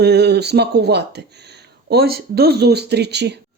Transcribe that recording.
смакувати. Ось до зустрічі!